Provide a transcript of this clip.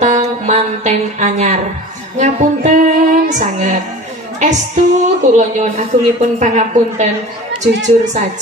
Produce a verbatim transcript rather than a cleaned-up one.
Manten anyar. Ngapunten sanget. Estu kula nyuwun agungipun pangapunten, jujur saja.